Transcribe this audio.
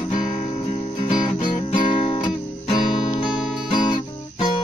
(no speech)